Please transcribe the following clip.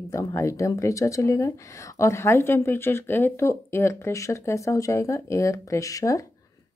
एकदम high temperature चले गए, और हाई टेम्परेचर गए तो एयर प्रेशर कैसा हो जाएगा, एयर प्रेशर।